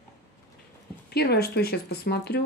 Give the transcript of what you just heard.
Первое, что я сейчас посмотрю,